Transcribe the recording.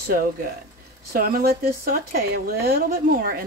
So good. So I'm going to let this saute a little bit more, and